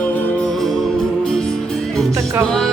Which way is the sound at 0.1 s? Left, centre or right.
Left.